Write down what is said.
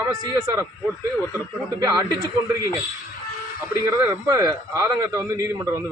சிஎஸ்ஆரை போட்டு ஒருத்தரை கூட்டு போய் அடிச்சு கொண்டிருக்கீங்க அப்படிங்கிறத ரொம்ப ஆதங்கத்தை வந்து நீதிமன்றம் வந்து.